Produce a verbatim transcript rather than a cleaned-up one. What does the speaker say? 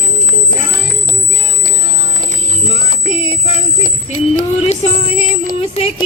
माथे पर सिंदूर सोहे मूसे।